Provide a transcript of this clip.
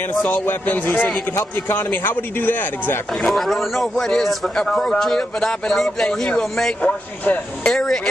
Assault weapons, and he said he could help the economy. How would he do that exactly? I don't know what his approach is, but I believe that he will make every